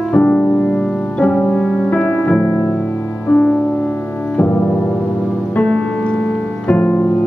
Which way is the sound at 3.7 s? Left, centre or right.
Left.